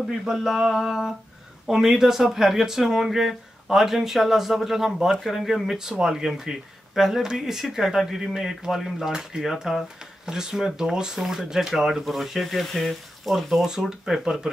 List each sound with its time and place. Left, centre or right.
0.2 s speech: centre